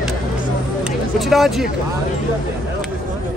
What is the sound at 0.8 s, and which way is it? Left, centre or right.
Speech, centre.